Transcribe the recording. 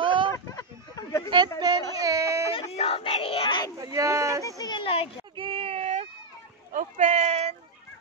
And many eggs. So many eggs. Yes. Gift. Open.